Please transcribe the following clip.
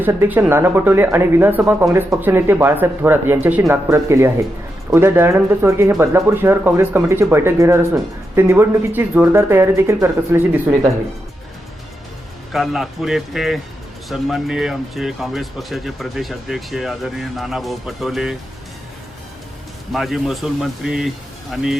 अध्यक्ष नाना पटोले आणि विधानसभा काँग्रेस पक्षनेते बाळासाहेब थोरात यांच्याशी नागपुरात केली आहे. उद्या दयानंद चोरघे हे बदलापूर शहर काँग्रेस कमिटीची बैठक घेणार असून ते निवडणुकीची जोरदार तयारी देखील करत असल्याचे दिसून येत आहे. काल नागपूर येथे सन्माननीय आमचे काँग्रेस पक्षाचे प्रदेश अध्यक्ष आदरणीय नानाभाऊ पटोले, माजी महसूल मंत्री आणि